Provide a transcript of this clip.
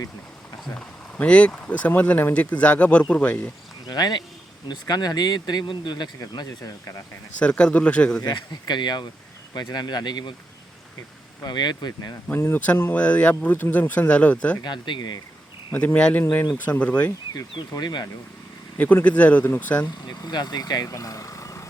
होत नाही असं. म्हणजे एक समजलं नाही, म्हणजे जागा भरपूर पाहिजे. नाही नाही, नुकसान झाली तरी पण दुर्लक्ष करत ना सरकार, असं आहे ना. सरकार दुर्लक्ष करत आहे. कधी या पंचनामे झाले की मग वेळेत होत नाही ना. म्हणजे नुकसान यापूर्वी तुमचं नुकसान झालं होतं? ते घालते की नाही. मग ते मिळाली नाही नुकसान भरपाई? किरकोळ थोडी मिळाली हो. एकूण किती झालं होतं नुकसान? एकूण झालं की 40-50 हजार.